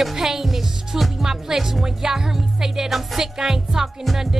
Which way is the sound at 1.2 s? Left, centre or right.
Centre.